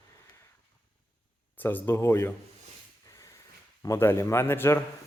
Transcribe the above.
Це з дугою моделі менеджер.